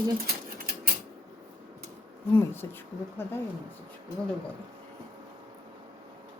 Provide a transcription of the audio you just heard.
В мисочку, викладаю в мисочку, виливаю.